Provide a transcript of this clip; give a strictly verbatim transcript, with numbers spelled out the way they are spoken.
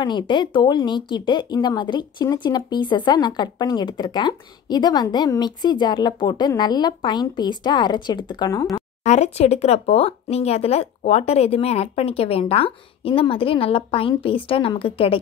பண்ணிவிட்டு தோல் நீக்கிட்டு இந்த மாதிரி சின்ன சின்ன பீசஸாக நான் கட் பண்ணி எடுத்திருக்கேன். இதை வந்து மிக்சி ஜாரில் போட்டு நல்ல பைன் பேஸ்ட்டாக அரைச்சி எடுத்துக்கணும். அரைச்சி எடுக்கிறப்போ நீங்கள் அதில் வாட்டர் எதுவுமே ஆட் பண்ணிக்க வேண்டாம். இந்த மாதிரி நல்லா பைன் பேஸ்ட்டாக நமக்கு கிடைக்கும்.